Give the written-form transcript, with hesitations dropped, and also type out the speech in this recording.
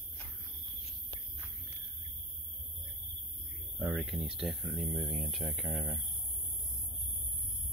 I reckon he's definitely moving into a caravan.